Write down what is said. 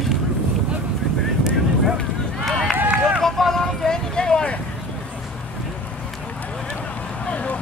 Eu tô falando bem, ninguém olha.